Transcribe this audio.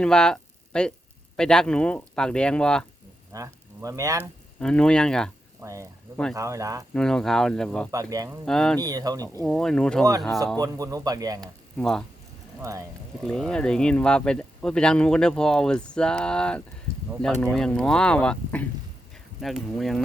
ว่าไปดักหนูปากแดงบ่ นะบ่แม่น เออหนูยังกะ ไม่หนูทองขาวนี่ล่ะ หนูทองขาวนี่แหละบ่ หนูปากแดง เออ มีเท่านี้ โอ้ยหนูทองขาว สกลบุญหนูปากแดงอ่ะ บ่ ไม่ อีกแล้วได้ยินว่าไปโอ้ยไปดักหนูกันเด้อพ่อว่าซั่น ดักหนูยังน้อวะ ดักหนูยัง